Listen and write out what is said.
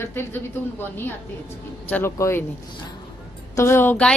करते जब तो उनको नहीं आती अच्छी। चलो कोई नहीं। तो गाय।